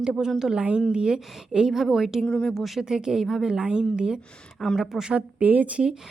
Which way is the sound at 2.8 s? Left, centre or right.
Centre.